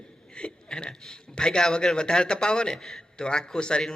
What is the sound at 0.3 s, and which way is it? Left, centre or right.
A man's voice, centre.